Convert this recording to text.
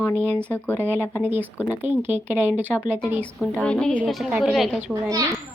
Onions, కూరగాయలు అవన్నీ తీసుకున్నాక ఇంక ఇక్కడ ఎండు చేపలు అయితే తీసుకుంటాను. వీడియో అయితే కంటిన్యూగా చూడండి.